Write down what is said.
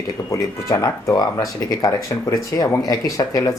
এটাকে বলি বুচানাক। তো আমরা সেটাকে কারেকশন করেছি এবং একই সাথে হলো।